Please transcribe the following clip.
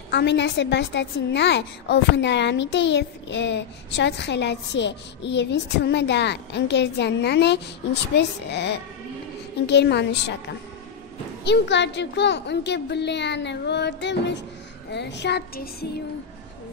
Ամենասեբաստացին նա է, ով հնարամիտ է և շատ խելացի է, և ինձ թվում է դա ընկեր Դիանան է, ինչպես ընկեր Մանուշակը։ Իմ կարծիքով ընկեր Բլեյանն է, որովհետև մեզ շատ է սիրում։